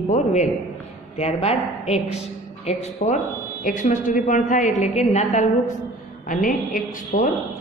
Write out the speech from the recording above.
For whale. ત્યારબાદ X, X for Xmas tree પણ થાય, એટલે કે નાતાલ વૃક્ષ, અને એક્સ ફોર.